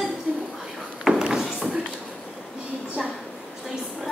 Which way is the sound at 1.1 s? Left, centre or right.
Centre.